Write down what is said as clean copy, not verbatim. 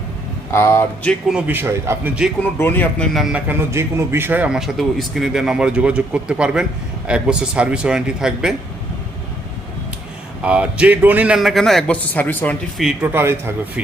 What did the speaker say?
আর যে কোনো বিষয়ে আপনি যে কোনো ড্রোনই আপনি নেন না কেন, যে কোনো বিষয়ে আমার সাথে স্ক্রিনে দেওয়া নাম্বারে যোগাযোগ করতে পারবেন। 1 বছর সার্ভিস ওয়ারেন্টি থাকবে। আর যে ড্রোনই নেন না কেন, 1 বছর service warranty free, totally থাকবে ফ্রি।